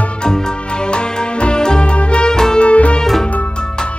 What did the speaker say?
(no speech)